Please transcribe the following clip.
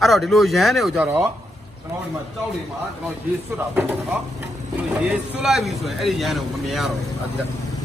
အဲ့တော့ဒီလိုရမ်းတွေကိုကြတော့ကျွန်တော်ဒီမှာကြောက်တွေမှာကျွန်တော်ရေဆွတ်တာပေါ့နော်။ဒီလိုရေဆွတ်လိုက်ပြီဆိုရင်အဲ့ဒီရမ်းတွေကိုမမြင်ရတော့ဘူး။အဲ့ဒီ။